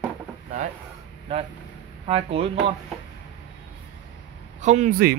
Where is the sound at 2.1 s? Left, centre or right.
Right.